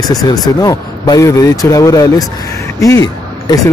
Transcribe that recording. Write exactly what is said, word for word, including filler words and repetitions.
Se cercenó varios derechos laborales y es el